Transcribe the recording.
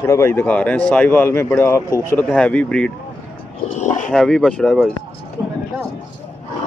बछड़ा भाई दिखा रहे हैं साहिवाल में, बड़ा खूबसूरत heavy breed, heavy बछड़ा है भाई।